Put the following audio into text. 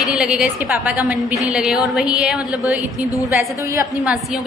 नहीं लगेगा, इसके पापा का मन भी नहीं लगेगा। और वही है मतलब इतनी दूर, वैसे तो ये अपनी मासियों।